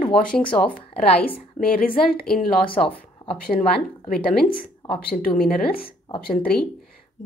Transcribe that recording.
Washings of rice may result in loss of option 1 vitamins, option 2 minerals, option 3.